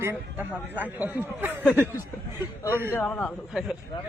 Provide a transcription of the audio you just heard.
O bir de alır.